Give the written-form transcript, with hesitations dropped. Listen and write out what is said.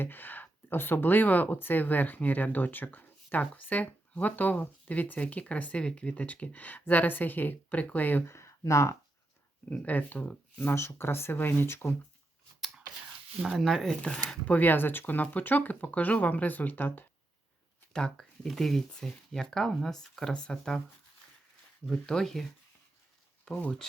Особливо оцей верхній рядочок. Так, все готово. Дивіться, які красиві квіточки. Зараз я їх приклею на эту нашу красивенечку, на эту пов'язочку на пучок і покажу вам результат. Так, і дивіться, яка у нас красота в итоге получилась.